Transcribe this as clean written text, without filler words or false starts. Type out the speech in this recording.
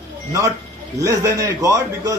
Not less than a god, because